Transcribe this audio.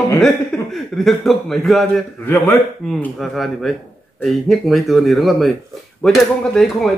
Riak top mai kha nia. Riak mai. Kha kha ni mai. Ei nghek mai tur ni ringawt mai. Bawihte kawng ka tei khawngaih.